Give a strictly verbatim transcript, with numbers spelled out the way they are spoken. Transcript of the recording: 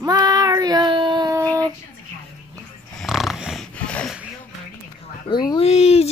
Mario! Luigi.